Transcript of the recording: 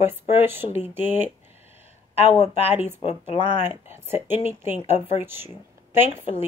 Were spiritually dead. Our bodies were blind to anything of virtue. Thankfully,